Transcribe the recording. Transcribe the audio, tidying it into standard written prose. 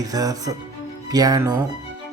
Piano.